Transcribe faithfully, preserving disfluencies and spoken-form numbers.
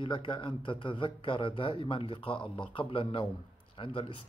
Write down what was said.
لك أن تتذكر دائما لقاء الله قبل النوم، عند.